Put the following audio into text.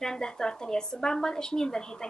Rendet tartani a szobámban, és minden héten.